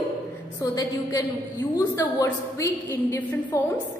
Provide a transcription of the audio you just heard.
So that you can use the word squeak in different forms.